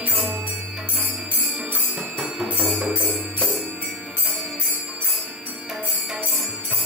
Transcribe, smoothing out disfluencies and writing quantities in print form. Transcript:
(no speech)